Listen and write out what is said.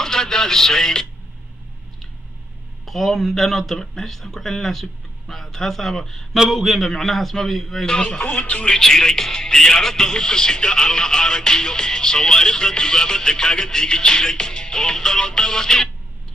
Daadshay. Qoom dhanoo daba meeshaan ku celinaa sug, taasaaba maba ogeynba macnahaas maba. Ku turi jiray diyaaradda hubka sida aan la arag iyo sawaariikhda dubaabada kaaga digi jiray qoom dhalo daba.